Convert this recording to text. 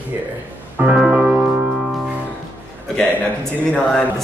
Here. Okay, now continuing on, this